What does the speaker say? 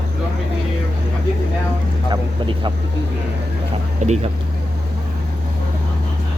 รวมไปดีอาทิตย์ที่แล้ว ครับสวัสดีครับ ครับสวัสดีครับ